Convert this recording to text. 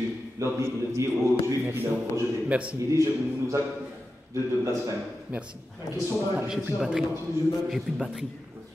Il dit aux Juifs qui l'ont rejeté. Merci. Il dit, je vous acte de blasphème. Merci. J'ai plus de batterie. J'ai plus de batterie.